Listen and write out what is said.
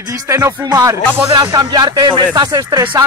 Decidiste no fumar. Ya podrás cambiarte, me estás estresando.